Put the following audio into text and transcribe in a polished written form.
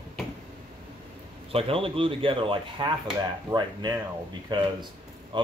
So I can only glue together like half of that right now because